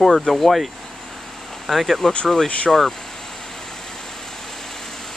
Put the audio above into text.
Toward the white. I think it looks really sharp.